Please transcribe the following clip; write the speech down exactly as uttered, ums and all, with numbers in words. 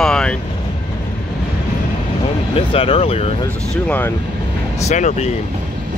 Line. I missed that earlier. There's a Soo Line center beam.